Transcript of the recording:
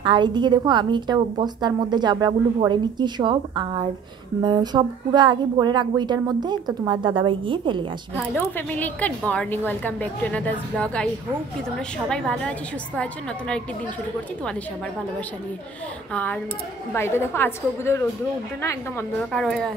আর এইদিকে দেখো আমি একটা বস্তার মধ্যে জাবরাগুলো ভরে নিচ্ছি সব, আর সব পুরো আগে ভরে রাখবো এটার মধ্যে, তো তোমার দাদাভাই গিয়ে ফেলে আসবে। Hello family, good morning, welcome back to another blog. I hope কি তোমরা সবাই ভালো আছো, সুস্থ আছো। নতুন আরেকটি দিন শুরু করছি তোমাদের সবার ভালোবাসা নিয়ে। আর বাইরে দেখো আজকে বোধহয় রৌদ্র উঠবে না, একদম অন্ধকার হয়ে।